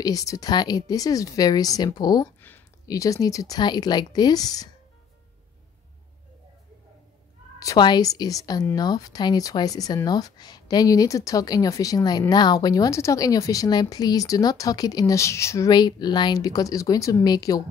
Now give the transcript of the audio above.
Is to tie it. This is very simple. You just need to tie it like this. Twice is enough. Tying it twice is enough. Then you need to tuck in your fishing line. Now, when you want to tuck in your fishing line, please do not tuck it in a straight line because it's going to make your